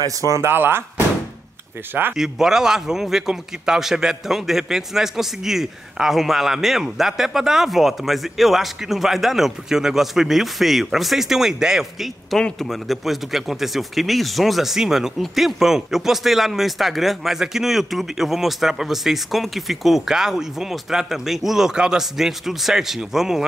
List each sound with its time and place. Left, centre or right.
0.0 s speech: right
0.5 s speech: right
2.1 s speech: centre